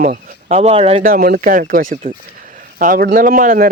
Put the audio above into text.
ആ വാഴാനി ഡാമാണ് കിഴക്ക് വശത്ത്. അവിടെ നിന്നുള്ള മലനിര.